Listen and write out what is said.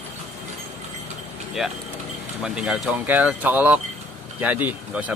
Ya, cuman tinggal congkel, colok, jadi nggak usah.